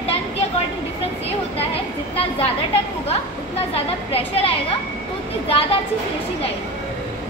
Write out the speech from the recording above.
Turn के according difference ये होता है, जितना ज़्यादा टर्न होगा उतना ज़्यादा प्रेशर आएगा, तो उतनी ज़्यादा अच्छी फिनिशिंग आएगी।